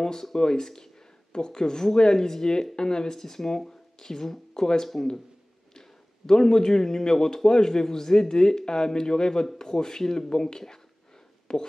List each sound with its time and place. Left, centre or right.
0.0 s speech: centre